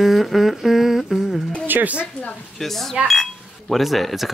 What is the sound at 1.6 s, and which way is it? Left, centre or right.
Speech, right.